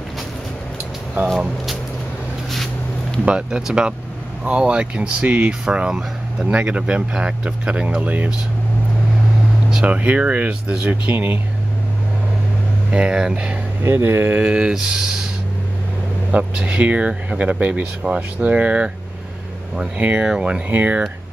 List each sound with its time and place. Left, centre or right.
3.3 s speech: centre
9.8 s speech: right
12.9 s speech: centre
13.8 s speech: right
14.4 s speech: centre
16.3 s speech: right
20.0 s speech: right
20.7 s speech: right